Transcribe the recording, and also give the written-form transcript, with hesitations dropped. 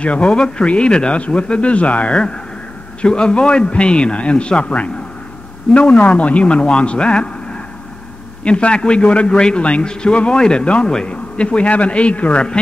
Jehovah created us with the desire to avoid pain and suffering. No normal human wants that. In fact, we go to great lengths to avoid it, don't we? If we have an ache or a pain,